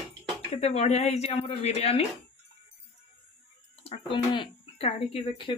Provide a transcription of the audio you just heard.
କେତେ ବଢ଼ିଆ ହେଇଛି ଆମର ବିରିୟାନୀ। ଆକୁ ମୁଁ କାଢ଼ିକି ଦେଖେଇ।